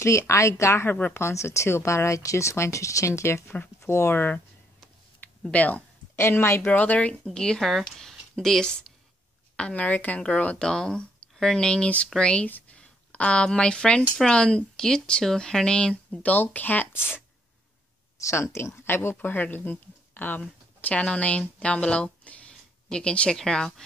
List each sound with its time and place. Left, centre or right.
0.0 s speech: left
0.8 s speech: left
1.2 s speech: left
5.5 s speech: left
6.1 s speech: left
7.2 s speech: centre
9.6 s speech: centre
18.1 s speech: left
19.1 s speech: left; by 23.7 s centre